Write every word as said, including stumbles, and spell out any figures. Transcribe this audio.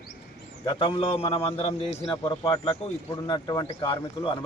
గతంలో మనం అందరం చేసిన పొరపాట్లకు ఇప్పుడున్నటువంటి కార్మికులు అనుభ.